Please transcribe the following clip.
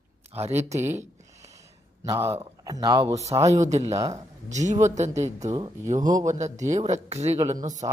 ಆ ರೀತಿ ನಾವು ಸಾಯೋದಿಲ್ಲ, ಜೀವದಿಂದ ಇದ್ದು ಯೆಹೋವನ ದೇವರ ಕ್ರಿಯೆಗಳನ್ನು.